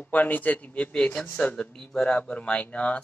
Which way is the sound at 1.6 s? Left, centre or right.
Centre.